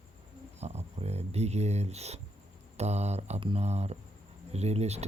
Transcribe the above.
তারপরে ভিগেলস, তার আপনার রেল।